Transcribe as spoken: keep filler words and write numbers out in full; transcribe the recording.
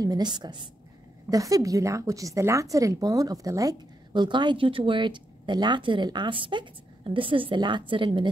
Meniscus. The fibula, which is the lateral bone of the leg, will guide you toward the lateral aspect, and this is the lateral meniscus.